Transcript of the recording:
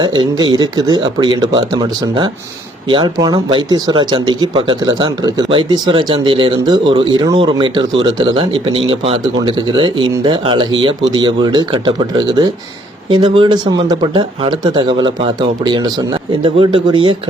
எங்கே இருக்குது அப்படி என்று பார்த்தோம்னு சொன்னால் யாழ்ப்பாணம் வைத்தீஸ்வரா சந்தைக்கு பக்கத்தில் தான் இருக்குது. வைத்தீஸ்வரா சந்தையிலிருந்து ஒரு 200 மீட்டர் தூரத்தில் தான் இப்போ நீங்கள் பார்த்து கொண்டிருக்கிற இந்த அழகிய புதிய வீடு கட்டப்பட்டிருக்குது. இந்த வீடு சம்பந்தப்பட்ட அடுத்த தகவலை பார்த்தோம் அப்படின்னு சொன்னால் இந்த வீட்டுக்குரிய